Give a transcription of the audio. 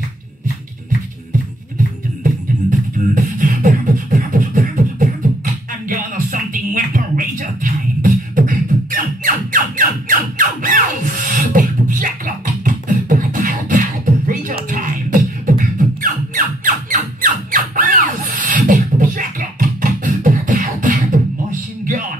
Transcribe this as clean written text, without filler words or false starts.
I'm gonna something weapon razor time. Razor time. Machine gun.